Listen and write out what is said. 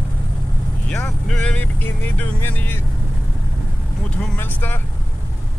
Ja, nu är vi inne i dungen mot Hummelsta.